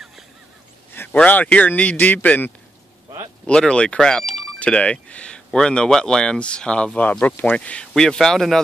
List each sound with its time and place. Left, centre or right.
1.1 s a man's voice: left
3.4 s a man's voice: centre